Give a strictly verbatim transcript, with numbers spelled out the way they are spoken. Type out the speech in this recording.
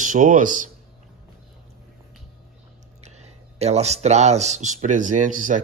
Pessoas, elas trazem os presentes aqui.